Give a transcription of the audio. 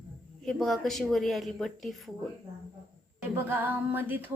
हे बघा कशी वरी आली बट्टी फुगून. हे बघा, मध्ये.